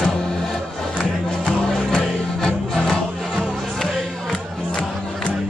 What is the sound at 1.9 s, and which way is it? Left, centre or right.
Music, centre.